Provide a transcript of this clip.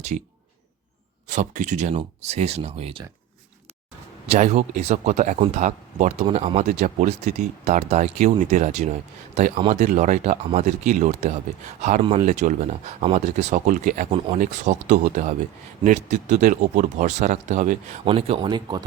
সব কিছু যেন শেষ না হয়ে যায়। যাই হোক, এসব কথা এখন থাক। বর্তমানে আমাদের যা পরিস্থিতি তার দায় কেউ নিতে রাজি নয়। তাই আমাদের লড়াইটা আমাদেরকেই লড়তে হবে, হার মানলে চলবে না। আমাদেরকে সকলকে এখন অনেক শক্ত হতে হবে, নেতৃত্বদের ওপর ভরসা রাখতে হবে। অনেকে অনেক কথা।